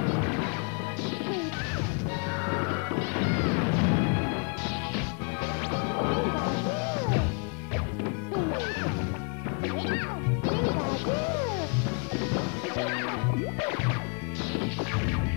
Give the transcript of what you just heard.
(no speech)